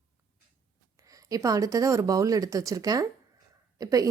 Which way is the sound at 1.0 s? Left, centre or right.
Right.